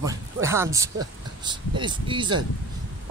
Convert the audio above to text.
My hands, it is freezing.